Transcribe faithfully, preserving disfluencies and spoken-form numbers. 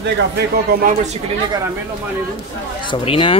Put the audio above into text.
De café, coco, mango, chiclín de caramelo, manirú. Sobrina.